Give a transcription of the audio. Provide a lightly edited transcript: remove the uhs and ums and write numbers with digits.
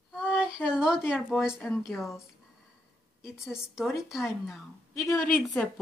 Hi, hello dear boys and girls. It's a story time now. We will read the